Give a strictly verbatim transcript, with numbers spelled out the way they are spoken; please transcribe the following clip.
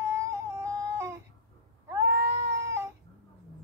(no speech)